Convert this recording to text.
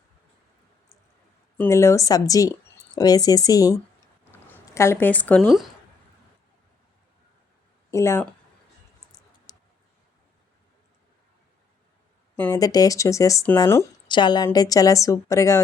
ఇందులో సబ్జీ వేసేసి కలిపేసుకొని ఇలా నేనైతే టేస్ట్ చూసేస్తున్నాను. చాలా అంటే చాలా సూపర్గా.